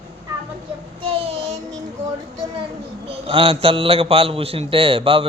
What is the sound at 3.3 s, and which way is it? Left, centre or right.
A man's voice, right.